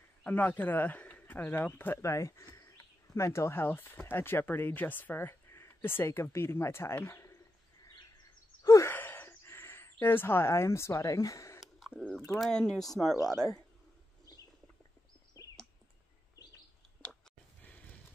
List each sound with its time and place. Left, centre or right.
0.2 s speech: left
2.0 s speech: left
7.1 s bird: left
7.9 s a sound: left
8.8 s a sound: left
12.4 s speech: centre
13.3 s speech: left